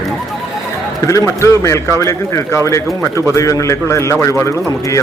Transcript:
ഇതിൽ മറ്റ് മേൽക്കാവിലേക്കും കീഴ്ക്കാവിലേക്കും മറ്റു ഉപദൈവങ്ങളിലേക്കുള്ള എല്ലാ വഴിപാടുകളും നമുക്ക് ഈ